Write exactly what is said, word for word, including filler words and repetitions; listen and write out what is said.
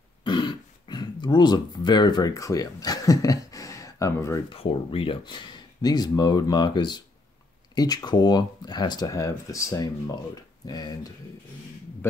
The rules are very, very clear. I'm a very poor reader. These mode markers, each core has to have the same mode, and